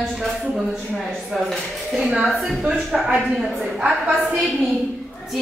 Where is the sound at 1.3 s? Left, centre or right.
Centre.